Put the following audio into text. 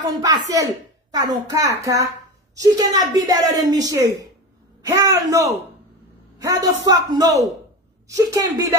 Konn pase l. Gadon kaka. She cannot be better than me, chérie. Hell no. Hell the fuck no. She can't be.